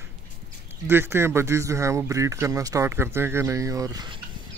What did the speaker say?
देखते हैं बजीज जो हैं वो ब्रीड करना स्टार्ट करते हैं कि नहीं। और।